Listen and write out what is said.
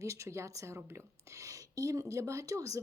Я це роблю. І для багатьох з